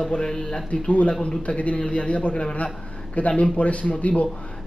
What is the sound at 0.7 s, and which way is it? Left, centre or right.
Speech, left.